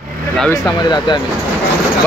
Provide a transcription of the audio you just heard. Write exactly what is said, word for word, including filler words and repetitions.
लाविस्तामध्ये जातोय आम्ही.